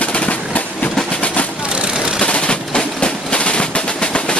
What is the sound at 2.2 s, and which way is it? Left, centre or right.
Percussion, left.